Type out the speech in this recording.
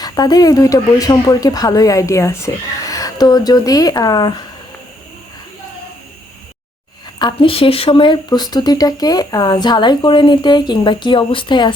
তাদের এই দুইটা বই সম্পর্কে ভালোই আইডিয়া আছে। তো যদি আপনি শেষ সময়ের প্রস্তুতিটাকে ঝালাই করে নিতে কিংবা কী অবস্থায়।